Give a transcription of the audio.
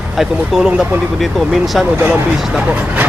Ay tumutulong na po dito minsan o dalawang beses na po.